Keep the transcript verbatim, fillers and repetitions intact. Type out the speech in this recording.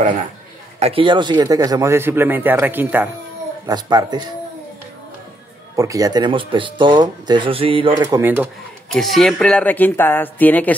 Para nada. Aquí ya lo siguiente que hacemos es simplemente arrequintar las partes, porque ya tenemos pues todo. Entonces eso sí lo recomiendo, que siempre las requintadas tiene que